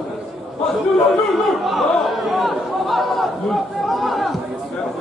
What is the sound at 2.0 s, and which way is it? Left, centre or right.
Chatter, centre.